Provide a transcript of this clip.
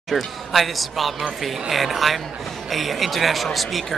Sure. Hi, this is Bob Murphy, and I'm an international speaker.